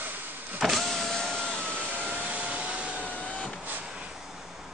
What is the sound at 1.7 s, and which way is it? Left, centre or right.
Vacuum cleaner, right.